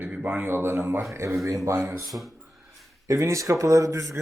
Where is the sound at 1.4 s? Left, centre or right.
Right.